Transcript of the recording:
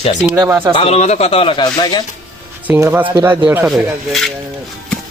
চিংড়া মাছ আছে। পাগলের মতো কথা বলা কাজ না কেন? চিংড়া মাছ প্রায় 150 টাকা।